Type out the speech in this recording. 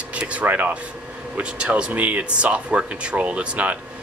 Kicks right off, which tells me it's software controlled. It's not